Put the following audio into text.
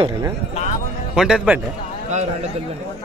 ఎవరైనా ఒంటెద్దు బండి.